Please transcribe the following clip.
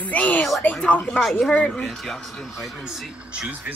Saying what they talking about, you heard me? Antioxidant vitamin C. Choose.